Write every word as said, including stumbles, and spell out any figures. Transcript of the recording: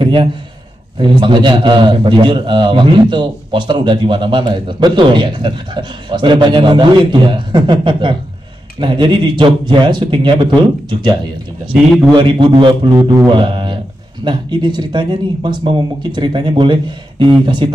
Akhirnya rilis. Makanya uh, jujur uh, waktu mm-hmm. itu poster udah di mana-mana itu. Betul. Iya kan? Poster udah banyak nungguin tuh. Iya, betul. Nah, jadi di Jogja syutingnya, betul? Jogja ya, Jogja. Di dua ribu dua puluh dua. Ya, ya. Nah, ide ceritanya nih, Mas Bambang, mungkin ceritanya boleh dikasih.